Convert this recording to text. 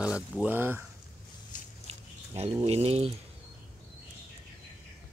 Lalat buah. Lalu ini.